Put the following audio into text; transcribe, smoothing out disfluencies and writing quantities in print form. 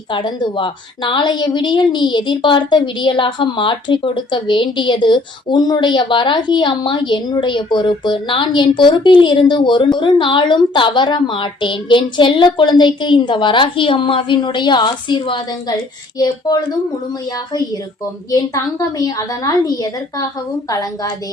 கடந்து வா. நாளைய விடியல் நீ எதிர்பார்த்த விடியலாக மாற்றி கொடுக்க வேண்டியது உன்னுடைய வராகி அம்மா என்னுடைய பொறுப்பு. நான் என் பொறுப்பில் இருந்து ஒரு நாளும் தவற மாட்டேன். என் செல்ல குழந்தைக்கு இந்த வராகி அம்மாவினுடைய ஆசீர்வாதங்கள் எப்பொழுதும் முழுமையாக இருக்கும். என் தங்கமே, அதனால் நீ எதற்காகவும் கலங்காதே.